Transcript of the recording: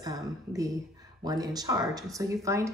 the one in charge. And so you find